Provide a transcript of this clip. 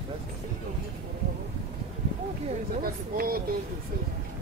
Pueden sacar sus fotos.